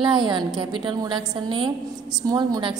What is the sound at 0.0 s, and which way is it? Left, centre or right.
A woman's voice, centre.